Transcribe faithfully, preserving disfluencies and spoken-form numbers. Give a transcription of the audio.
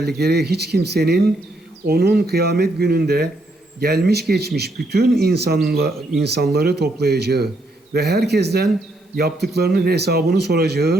Geldikleri hiç kimsenin onun kıyamet gününde gelmiş geçmiş bütün insanla, insanları toplayacağı ve herkesten yaptıklarının hesabını soracağı.